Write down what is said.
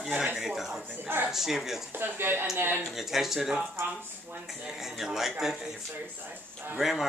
You're not gonna eat the whole thing, but see if you Sounds good, and then and you tasted it, Prom's Wednesday and you liked it, and Thursday, so. Grandma.